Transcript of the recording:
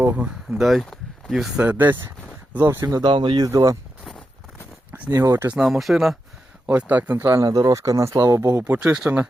Дай і все. Десь зовсім недавно їздила снігоочисна машина. Ось так центральна дорожка на слава Богу, почищена.